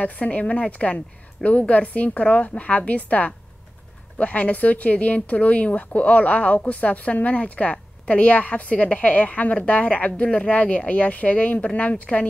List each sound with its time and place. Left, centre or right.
0.0 s a woman's voice: left